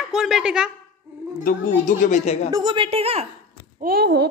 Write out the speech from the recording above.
कौन बैठेगा? डुग्गू, डुग्गू बैठेगा। डुग्गू बैठेगा। ओहो।